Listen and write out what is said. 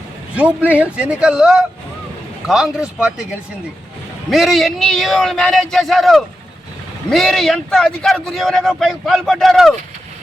Jubilee hills ఎన్నికల్లో Congress party గెలిచింది. మీరు ఎన్ని ఈవీఎంలు మేనేజ్ చేశారు? మీరు ఎంత అధికార దుర్వినియోగం పాల్పడ్డారు?